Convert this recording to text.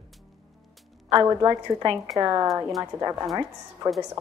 I would like to thank United Arab Emirates for this.